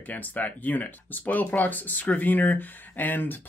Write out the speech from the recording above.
Against that unit. The Spoilpox Scrivener and